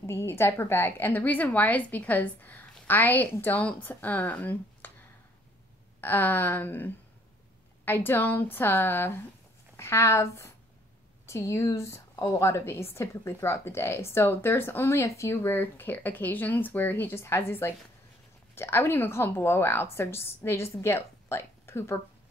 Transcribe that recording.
The diaper bag. And the reason why is because I don't have to use a lot of these typically throughout the day. So there's only a few rare occasions where he just has these, like, I wouldn't even call them blowouts. They just get like poop or